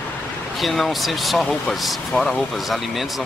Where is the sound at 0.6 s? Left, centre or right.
Centre.